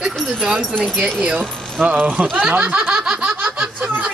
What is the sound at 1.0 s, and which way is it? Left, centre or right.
Speech, right.